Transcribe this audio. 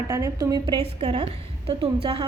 हाताने तुम्ही प्रेस करा तर तुमचा हा.